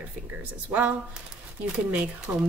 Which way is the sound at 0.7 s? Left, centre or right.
Right.